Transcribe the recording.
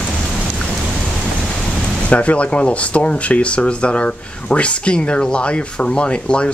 I feel like one of those storm chasers that are risking their life for money, lives.